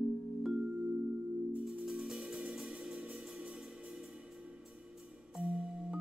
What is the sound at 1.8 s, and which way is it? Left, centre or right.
Music, centre.